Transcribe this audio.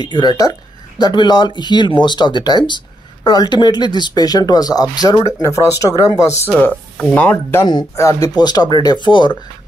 Ureter. That will all heal most of the times. And ultimately this patient was observed. Nephrostogram was not done at the post-operative day 4.